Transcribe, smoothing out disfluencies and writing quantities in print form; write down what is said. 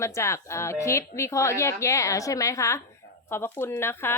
มาจากคิดวิเคราะห์แยกแยะใช่ไหมคะ ขอบพระคุณนะคะ